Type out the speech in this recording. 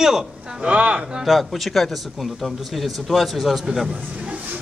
Так. Так, почекайте секунду, там дослідять ситуацію, зараз підемо.